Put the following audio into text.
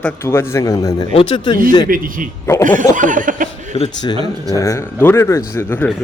딱 두 가지 생각나네. 어쨌든 이제 이리베디히. 그렇지. 예. 노래로 해주세요. 노래로.